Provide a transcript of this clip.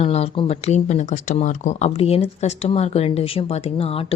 நல்லாயிருக்கும். But clean பண்ண கஷ்டமாக இருக்கும். அப்படி எனக்கு கஷ்டமாக இருக்க ரெண்டு விஷயம் பார்த்தீங்கன்னா, ஆட்டு.